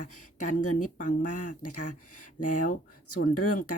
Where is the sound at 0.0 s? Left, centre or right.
Left.